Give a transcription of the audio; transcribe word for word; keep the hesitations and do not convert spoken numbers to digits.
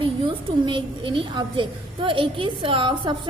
Used to make any object. तो एक ही substance.